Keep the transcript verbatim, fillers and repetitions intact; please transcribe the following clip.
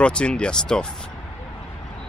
Strutting their stuff.